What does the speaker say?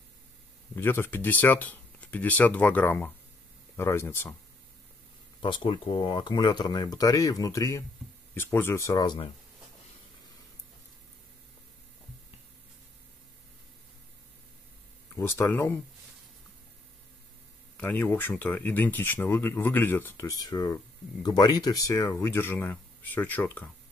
Где-то в 50-52 грамма разница, поскольку аккумуляторные батареи внутри используются разные. В остальном они, в общем-то, идентично выглядят, то есть габариты все выдержаны, все четко.